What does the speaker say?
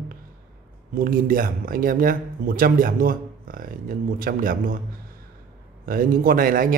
1.000 điểm anh em nhé, 100 điểm thôi. Đấy, nhân 100 điểm thôi. Đấy, những con này là anh.